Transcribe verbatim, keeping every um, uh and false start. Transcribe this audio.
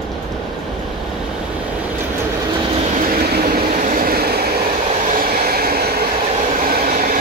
(no speech)